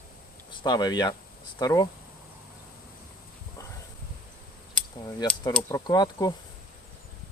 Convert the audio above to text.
Вставив я стару прокладку.